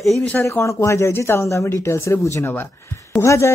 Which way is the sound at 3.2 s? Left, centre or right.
Left.